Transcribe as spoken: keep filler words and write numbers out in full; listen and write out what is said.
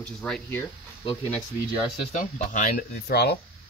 Which is right here, located next to the E G R system, behind the throttle.